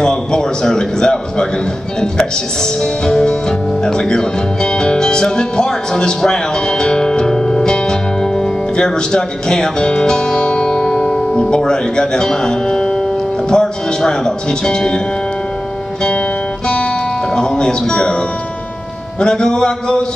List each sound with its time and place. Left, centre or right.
0.0 s speech: centre
2.8 s speech: centre
10.8 s music: centre
11.3 s speech: left
17.4 s speech: centre
19.1 s speech: centre